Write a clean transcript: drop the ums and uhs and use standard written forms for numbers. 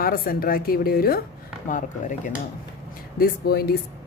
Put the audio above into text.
ആറ് സെൻറ്ററാക്കി ഇവിടെ ഒരു മാർക്ക് വരയ്ക്കുന്നു. This point is